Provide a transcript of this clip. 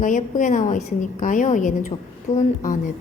예쁘게 나와 있으니까요. 얘는 적분 안 해도.